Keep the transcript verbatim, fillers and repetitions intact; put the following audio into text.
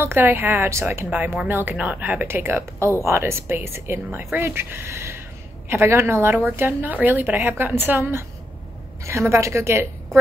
That I had so I can buy more milk and not have it take up a lot of space in my fridge. Have I gotten a lot of work done? Not really, but I have gotten some. I'm about to go get